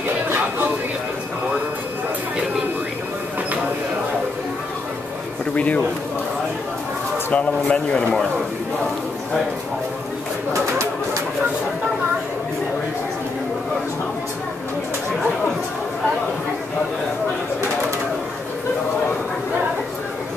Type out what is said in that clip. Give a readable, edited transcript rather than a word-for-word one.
Get a taco, get a quarter, get a bean burrito. What do we do? It's not on the menu anymore.